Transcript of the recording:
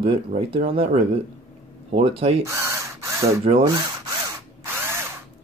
Bit right there on that rivet. Hold it tight. Start drilling.